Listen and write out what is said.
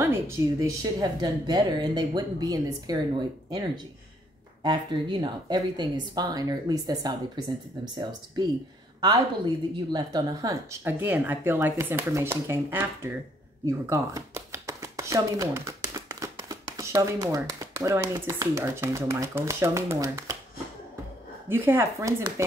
Wanted you, they should have done better, and they wouldn't be in this paranoid energy after, you know, everything is fine, or at least that's how they presented themselves to be. I believe that you left on a hunch. Again, I feel like this information came after you were gone. Show me more. Show me more. What do I need to see, Archangel Michael? Show me more. You can have friends and family.